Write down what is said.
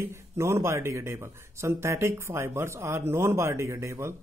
Non-biodegradable. Synthetic fibers are non-biodegradable.